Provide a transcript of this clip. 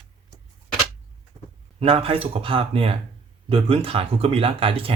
หน้าไพ่สุขภาพเนี่ย โดยพื้นฐานคุณก็มีร่างกายที่แข็ง